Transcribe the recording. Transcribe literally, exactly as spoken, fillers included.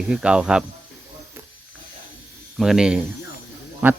คือเก่าครับ มื้อนี้ มา